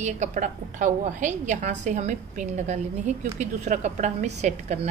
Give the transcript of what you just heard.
ये कपड़ा उठा हुआ है, यहाँ से हमें पिन लगा लेनी है क्योंकि दूसरा कपड़ा हमें सेट करना।